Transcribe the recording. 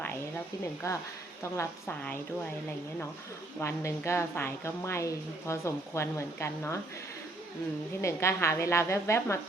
แล้วพี่หนึ่งก็ต้องรับสายด้วยอะไรเงี้ยเนาะวันหนึ่งก็สายก็ไหม้พอสมควรเหมือนกันเนาะ พี่หนึ่งก็หาเวลาแวบๆมา